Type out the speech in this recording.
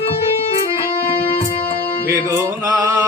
বেদনা।